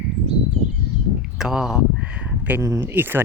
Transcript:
ก็ เป็นอีกส่วน